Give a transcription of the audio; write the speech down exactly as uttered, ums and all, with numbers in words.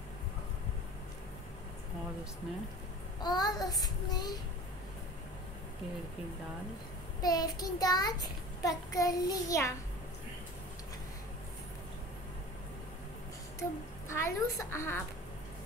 और उसने और उसने पेड़ की डाल पेड़ की डाल पकड़ लिया। तो भालू साहब।